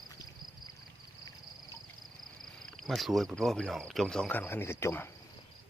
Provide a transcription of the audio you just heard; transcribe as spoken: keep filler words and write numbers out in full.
มาสวยพุดว่าพี่น้องจมสองขั้นขั้นนี้ก็จม